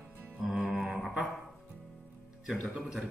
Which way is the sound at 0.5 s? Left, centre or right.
Centre.